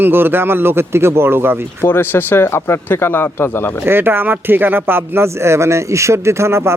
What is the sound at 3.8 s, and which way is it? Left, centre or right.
Speech, right.